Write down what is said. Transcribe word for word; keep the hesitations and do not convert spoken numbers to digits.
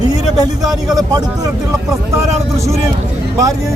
വീരബലിദാനികൾ പടുത്തുയർത്തിയുള്ള പ്രസ്ഥാനമാണ് തൃശ്ശൂരിൽ ഭാരതീയ.